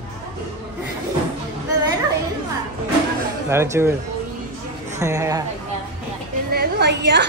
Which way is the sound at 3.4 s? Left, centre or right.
Centre.